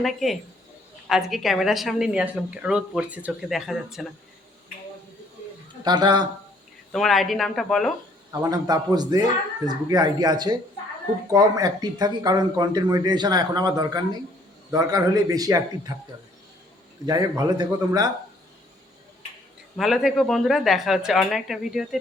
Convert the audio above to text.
নাকি আজকে ক্যামেরার সামনে নিয়ে আসলাম, রোদ পড়ছে, চোখে দেখা যাচ্ছে না। টাটা। তোমার আইডি নামটা বলো। আমার নাম তাপস দে, ফেসবুকে আইডি আছে। খুব কম অ্যাক্টিভ থাকি, কারণ কন্টেন্ট মনিটাইজেশন এখন আমার দরকার নেই, দরকার হলে বেশি অ্যাক্টিভ থাকতে হবে। যাই হোক, ভালো থেকো তোমরা। ভালো থেকো বন্ধুরা, দেখা হচ্ছে অন্য একটা ভিডিওতে।